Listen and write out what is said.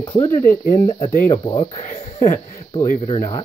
Included it in a data book, believe it or not.